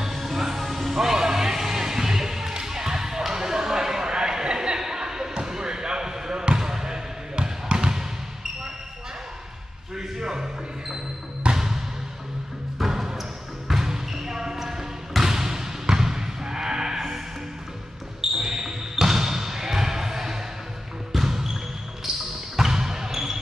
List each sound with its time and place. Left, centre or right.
0.0 s music: centre
2.5 s basketball bounce: centre
9.9 s basketball bounce: centre
18.4 s basketball bounce: centre
22.6 s basketball bounce: centre